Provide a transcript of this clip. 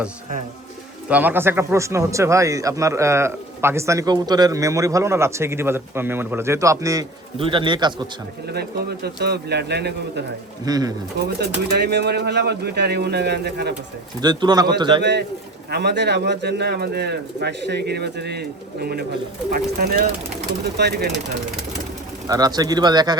হ্যাঁ। তো আমার কাছে একটা প্রশ্ন হচ্ছে ভাই, আপনার পাকিস্তানি কবুতরের মেমোরি ভালো না রাজশাহী গিরিবাজের মেমোরি ভালো, যেহেতু আপনি দুইটা নিয়ে কাজ করছেন? আসলে ভাই কবুতর তো ব্লাড লাইনে কবুতর হয়। হুম হুম হুম কবুতর দুইটারই মেমোরি ভালো, আবার দুইটারই মনে করেন যে খারাপ আছে। যদি তুলনা করতে যাই, তবে আমাদের আবহাওয়ার জন্য আমাদের রাজশাহী গিরিবাজারই মেমোরি ভালো। পাকিস্তানে কবুতর তৈরি করে নিতে হবে। আর রাজশাহী গিরিবাজ একা।